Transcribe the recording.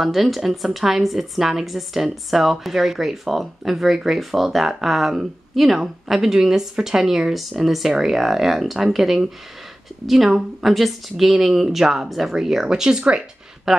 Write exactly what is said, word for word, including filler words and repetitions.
Abundant, and sometimes it's non-existent. So I'm very grateful. I'm very grateful that, um, you know, I've been doing this for ten years in this area, and I'm getting, you know, I'm just gaining jobs every year, which is great. But